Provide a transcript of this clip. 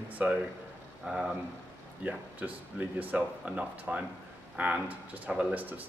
So yeah, just leave yourself enough time and just have a list of